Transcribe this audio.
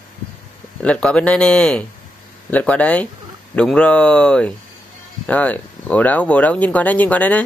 Lật qua bên này nè. Lật qua đây. Đúng rồi. Rồi, bố đâu, nhìn qua đây nè.